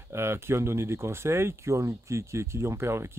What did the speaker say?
Qui ont donné des conseils, qui